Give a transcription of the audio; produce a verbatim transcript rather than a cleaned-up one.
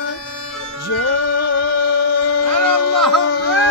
Ver Allah'ım.